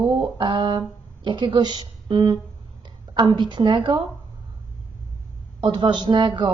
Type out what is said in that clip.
Jakiegoś ambitnego, odważnego.